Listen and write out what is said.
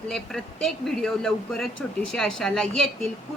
प्रत्येक व्हिडिओ लवकरच छोटीशी आशाला येतील.